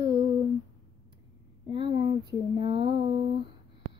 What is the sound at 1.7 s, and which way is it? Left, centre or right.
Speech, centre.